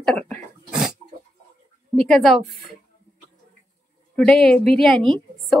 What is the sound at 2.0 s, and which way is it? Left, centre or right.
Speech, centre.